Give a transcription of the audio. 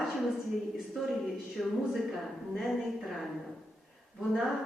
Бачимо з цієї історії, що музика не нейтральна. Вона